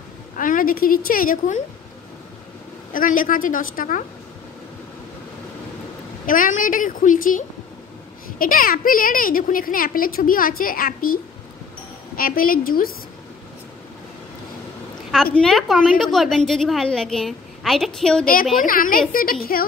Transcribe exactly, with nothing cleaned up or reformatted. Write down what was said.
আমরা দেখিয়ে দিচ্ছি, এই দেখুন এখানে লেখা আছে দশ টাকা। এবার আমরা এটাকে খুলছি। এটা অ্যাপেলের, এই দেখুন এখানে অ্যাপেলের ছবিও আছে, অ্যাপি অ্যাপেলের জুস। আপনারা কমেন্টও করবেন যদি ভালো লাগে, আর এটা খেয়েও দেখবেন। এখন আমরা একটু এটা খেয়েও।